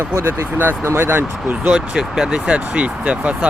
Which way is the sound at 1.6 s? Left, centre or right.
Centre.